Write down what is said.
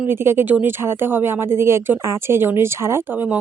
ঋতিকাকে jaundice ঝাড়াতে হবে, আমাদের দিকে একজন আছে জন্ডিস ঝাড়ায়, তবে।